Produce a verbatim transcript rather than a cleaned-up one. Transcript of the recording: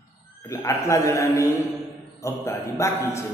એટલે આટલા જણાની હપ્તા હજી બાકી છે.